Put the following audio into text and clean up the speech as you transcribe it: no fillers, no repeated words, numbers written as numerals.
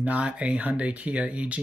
Not a Hyundai Kia EG.